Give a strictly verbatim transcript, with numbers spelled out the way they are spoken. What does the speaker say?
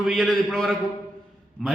ఇయ్యలేదు ఇప్పటి వరకు.